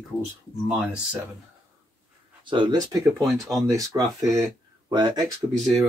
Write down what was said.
Equals minus 7. So let's pick a point on this graph here where x could be 0